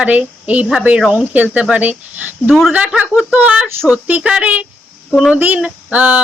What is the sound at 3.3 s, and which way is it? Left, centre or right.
Speech, right.